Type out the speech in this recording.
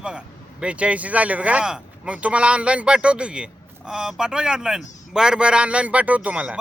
बघा. 42 झालेत का? हा. मग तुम्हाला ऑनलाईन पाठवतो की. पाठवा की ऑनलाईन. बर बर, ऑनलाईन पाठवतो तुम्हाला.